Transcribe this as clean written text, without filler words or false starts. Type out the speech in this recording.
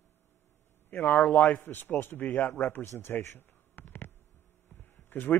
In our life is supposed to be that representation. Because we